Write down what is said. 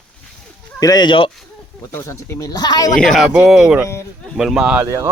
Pila ya, Jo? 1,000 city mil. Ay, iya, bo. Mahal-mahal ya.